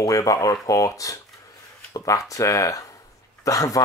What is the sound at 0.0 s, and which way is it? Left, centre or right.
Speech, left.